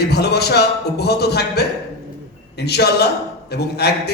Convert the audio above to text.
এই ভালোবাসা অব্যাহত থাকবে ইনশাআল্লাহ, এবং একদিন।